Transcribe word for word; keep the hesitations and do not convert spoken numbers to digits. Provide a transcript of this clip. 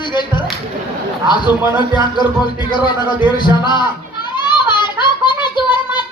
गई तर. असं म्हणत टँकर पलटी करा नका देरशाना. अरे बारगाव कोणाची वर.